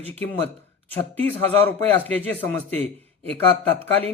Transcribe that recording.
किंमत 36,000 रुपये असल्याचे समजते. एका तत्कालीन.